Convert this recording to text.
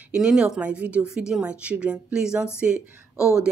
In any of my video feeding my children, please don't say, oh, they